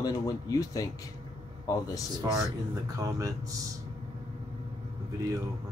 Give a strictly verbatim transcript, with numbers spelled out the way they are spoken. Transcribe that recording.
What you think all this is. As far in the comments, the video.